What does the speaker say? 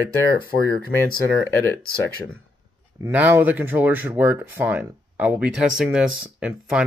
Right there for your command center edit section. Now the controller should work fine. I will be testing this and finding.